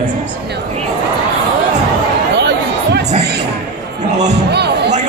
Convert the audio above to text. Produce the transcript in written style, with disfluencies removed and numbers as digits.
No. Damn. Y'all are, like.